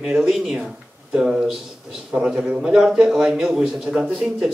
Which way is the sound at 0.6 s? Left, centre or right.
Centre.